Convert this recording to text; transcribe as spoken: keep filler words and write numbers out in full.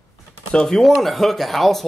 So if you want to hook a household